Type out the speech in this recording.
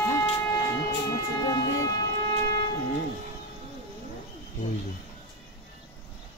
ওই যে।